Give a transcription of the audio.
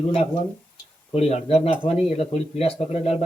જીરું નાખવાનું, થોડી હળદર નાખવાની, એટલે થોડી પીળાશ પકડે દાળ.